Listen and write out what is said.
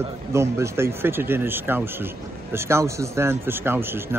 Numbers they fitted in as Scousers. The Scousers then, the Scousers now.